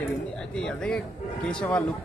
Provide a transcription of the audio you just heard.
జరిగింది. అయితే అదే కేశవ లుక్.